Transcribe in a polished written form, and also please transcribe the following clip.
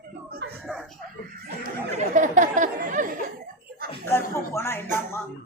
கற்பு போனா என்னம்மா?